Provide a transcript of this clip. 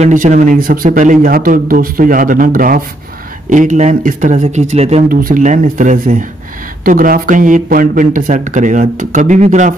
Condition बनेगी। सबसे पहले या तो दोस्तों याद रखना, ग्राफ एक लाइन इस तरह से खींच लेते हैं हम, दूसरी लाइन इस तरह से, तो ग्राफ कहीं एक पॉइंट पे इंटरसेक्ट करेगा। तो कभी भी ग्राफ।